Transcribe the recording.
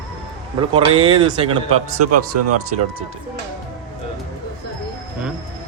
നമ്മൾ കുറേ ദിവസമായിക്കാണ് puffs puffs എന്ന് പറിച്ചിലെടുത്തിട്ട്.